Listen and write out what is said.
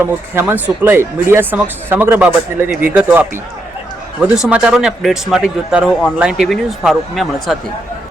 પ્રમુખ હેમંત શુક્લએ મીડિયા સમક્ષ સમગ્ર બાબતને લઈને વિગતો આપી. વધુ સમાચારો અને અપડેટ્સ માટે જોતા રહો online TV news, Farooq Memon સાથે.